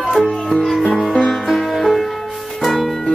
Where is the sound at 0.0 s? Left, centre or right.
Centre.